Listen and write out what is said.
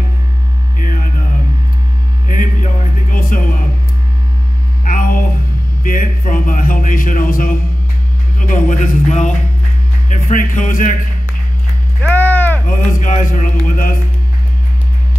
And you know, I think also Al Bit from Hell Nation also is going with us as well. And Frank Kozik. Yeah! All those guys are on with us.